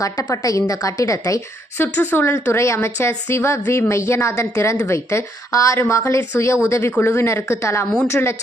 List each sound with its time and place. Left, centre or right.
0.7 s a woman's voice: left
1.8 s speech: left